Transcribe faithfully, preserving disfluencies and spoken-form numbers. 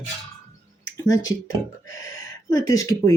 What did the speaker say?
Значить так, але трішки по.